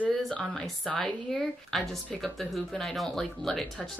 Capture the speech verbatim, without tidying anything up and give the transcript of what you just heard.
On my side here, I just pick up the hoop and I don't like let it touch.